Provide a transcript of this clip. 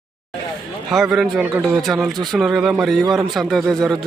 Hi friends, welcome to the channel. చూస్తున్నారు కదా, మరి ఈ వారం సంత అయితే జరుగుతుంది.